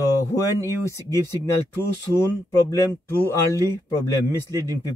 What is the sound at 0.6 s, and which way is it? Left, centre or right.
Speech, centre.